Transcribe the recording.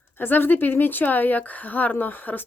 Завжди підмічаю, як гарно.